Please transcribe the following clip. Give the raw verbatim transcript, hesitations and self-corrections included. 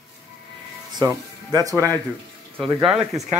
So that's what I do. So the garlic is kind